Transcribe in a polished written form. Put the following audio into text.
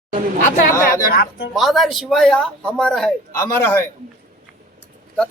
Madari Shivayya Hamara high. Amara high.